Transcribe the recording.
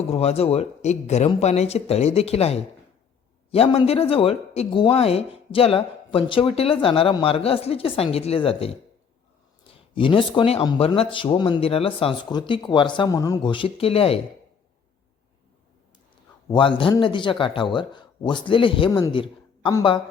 गृहाजवळ एक गरम पाण्याचे तळे देखील आहे. या मंदिराजवळ एक गुहा आहे, ज्याला पंचवटीला जाणारा मार्ग असल्याचे सांगितले जाते. युनेस्कोने अंबरनाथ शिवमंदिराला सांस्कृतिक वारसा म्हणून घोषित केले आहे. वालधन नदीच्या काठावर वसलेले हे मंदिर आंबा.